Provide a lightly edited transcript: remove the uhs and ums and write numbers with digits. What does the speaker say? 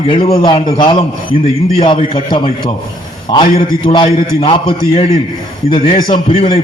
70 ஆண்டு காலம் இந்த இந்தியாவை கட்டமைத்தோம். 1947 இந்த தேசம் பிரிவினை.